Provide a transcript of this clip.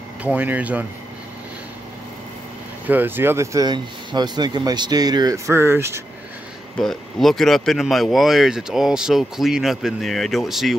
pointers on, because the other thing, I was thinking my stator at first, but looking up into my wires, it's all so clean up in there. I don't see